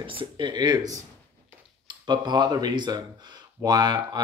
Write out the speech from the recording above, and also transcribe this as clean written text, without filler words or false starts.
It is. But part of the reason why